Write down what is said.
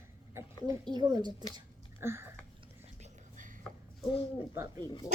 아, 이거 먼저 뜨자. 오, 마빙.